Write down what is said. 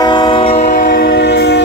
(no speech)